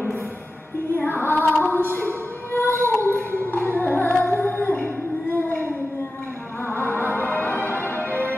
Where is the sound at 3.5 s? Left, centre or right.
Left.